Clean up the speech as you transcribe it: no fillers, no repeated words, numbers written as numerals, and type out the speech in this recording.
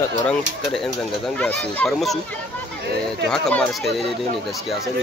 Tsoron kada 'yan zanga-zanga su far musu. To hakan ma da suka yi daidai ne gaskiya.